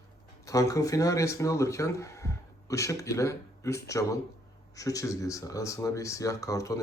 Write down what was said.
Tankın final resmini alırken ışık ile üst camın şu çizgisi arasına bir siyah karton.